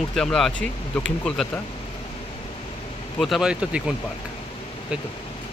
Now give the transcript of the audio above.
মুহূর্তে আমরা আছি দক্ষিণ কলকাতা প্রতাপাদিত্য ত্রিকোণ পার্ক, তাই তো?